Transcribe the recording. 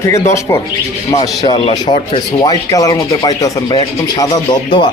থেকে 10 পর। মাশাআল্লাহ, short face white কালারের মধ্যে পাইতেছেন ভাই, একদম সাদা দবদবা।